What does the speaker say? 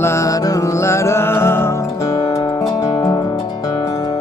Lighter, lighter.